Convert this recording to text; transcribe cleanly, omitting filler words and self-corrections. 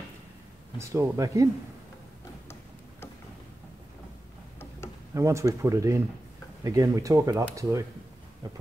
Install it back in. And once we've put it in, again we torque it up to the